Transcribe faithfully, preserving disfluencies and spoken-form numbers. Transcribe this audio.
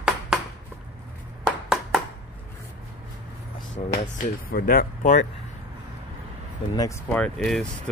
So that's it for that part. The next part is to